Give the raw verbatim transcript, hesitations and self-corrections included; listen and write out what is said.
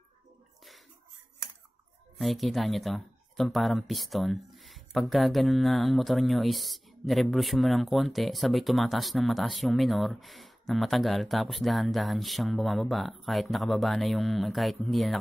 Nakikita nyo to. Itong parang piston. Pagka ganun na ang motor nyo is nirevolusyon mo ng konti, sabay tumataas ng mataas yung minor ng matagal, tapos dahan-dahan siyang bumababa kahit nakababa na yung, kahit hindi na.